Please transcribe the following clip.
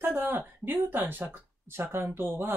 ただ、竜胆瀉肝湯は、